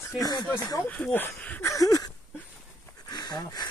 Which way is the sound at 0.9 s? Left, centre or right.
Left.